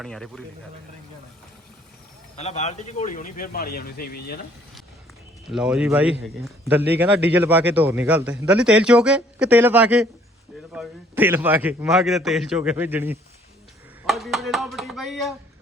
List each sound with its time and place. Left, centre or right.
0.0 s a man's voice: centre
2.3 s speech: centre
5.5 s a man's voice: centre